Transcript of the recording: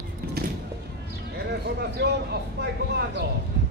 Formazion, auf mein Kommando.